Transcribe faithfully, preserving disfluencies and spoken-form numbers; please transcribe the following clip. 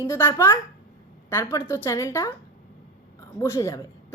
কিন্তু তারপর তারপর তোর চ্যানেলটা বসে যাবে।